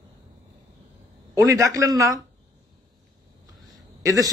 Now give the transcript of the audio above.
উনি ডাকলেন না। এদেশে।